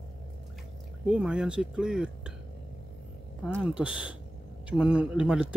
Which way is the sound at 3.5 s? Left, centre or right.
Centre.